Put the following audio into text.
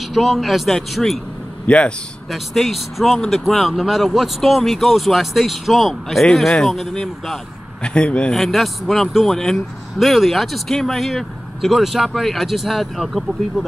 Strong as that tree. Yes. That stays strong in the ground. No matter what storm he goes through, I stay strong. I stand strong in the name of God. Amen. And that's what I'm doing. And literally, I just came right here to go to ShopRite. I just had a couple people.